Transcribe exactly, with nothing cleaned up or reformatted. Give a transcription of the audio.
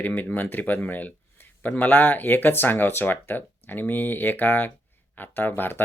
मंत्रिपद मिळेल. पण मला एकच सांगावंसं वाटतं आणि मी एका आता भारतात.